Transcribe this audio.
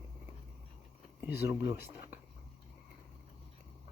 І зроблю ось так.